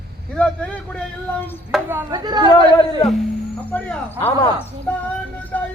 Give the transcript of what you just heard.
இதோ தெரியக்கூடிய இல்லம் இல்லம். அப்படியா? ஆமா.